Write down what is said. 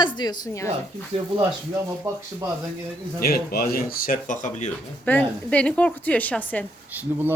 Diyorsun yani. Ya kimseye bulaşmıyor ama bakışı bazen gene insan Evet, bazen sert bakabiliyor. Beni korkutuyor şahsen. Şimdi bunlar.